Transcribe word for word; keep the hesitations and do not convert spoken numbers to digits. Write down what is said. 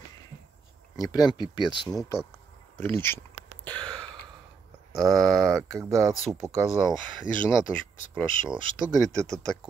Не прям пипец, ну так, прилично. А когда отцу показал, и жена тоже спрашивала, что, говорит, это такое.